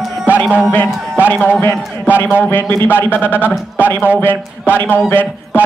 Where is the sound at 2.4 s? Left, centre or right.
Left.